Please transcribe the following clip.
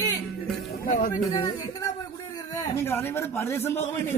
எங்கதான் போய் குடியிருக்கிறது? நீங்கள் அனைவரும் பரதேசம் போக வேண்டிய.